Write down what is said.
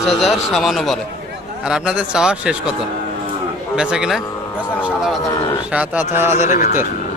হাজার সামান্য বলে। আর আপনাদের চাওয়া শেষ কত? বেচা কিনা 7-8 হাজারের ভিতর।